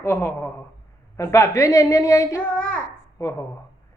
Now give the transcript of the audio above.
ઓહો હો હો. અને ભાભીઓ ને એને નહીં આવી હતી? ઓહો.